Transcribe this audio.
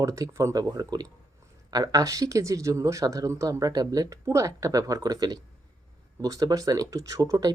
অর্ধেক ফর্ম ব্যবহার করি। আর 80 কেজির জন্য সাধারণত আমরা ট্যাবলেট পুরো একটা ব্যবহার করে ফেলি, বুঝতে পারছেন? একটু ছোট টাইপ।